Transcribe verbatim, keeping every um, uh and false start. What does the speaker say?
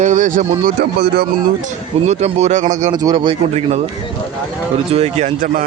ഏകദേശം മുന്നൂറ്റമ്പത് രൂപ, മുന്നൂറ്റി മുന്നൂറ്റമ്പത് രൂപ കണക്കാണ് ചൂര പോയിക്കൊണ്ടിരിക്കുന്നത്. ഒരു ചൂരയ്ക്ക് അഞ്ചെണ്ണം.